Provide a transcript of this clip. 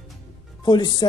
Polissə.